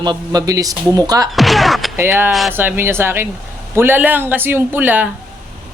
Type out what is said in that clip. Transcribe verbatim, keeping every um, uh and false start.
Mabilis bumuka. Kaya sabi niya sa akin, pula lang kasi yung pula.